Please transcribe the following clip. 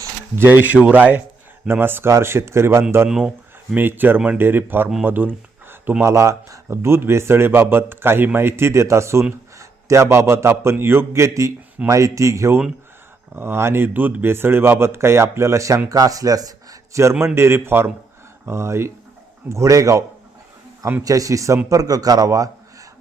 जय शिवराय. नमस्कार शेतकरी बांधवांनो, मी चेअरमन डेअरी फार्ममधून तुम्हाला दूध भेसळीबाबत काही माहिती देत असून त्याबाबत आपण योग्य ती माहिती घेऊन आणि दूध भेसळीबाबत काही आपल्याला शंका असल्यास chairman dairy form, घोडेगाव आमच्याशी संपर्क करावा.